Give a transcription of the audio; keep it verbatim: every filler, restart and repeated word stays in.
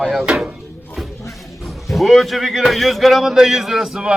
Bu üçü bir kilo yüz gramın da yüz lirası var.